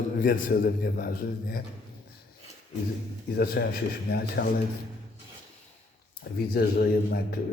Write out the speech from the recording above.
Więcej ode mnie waży, nie? I zacząłem się śmiać, ale widzę, że jednak.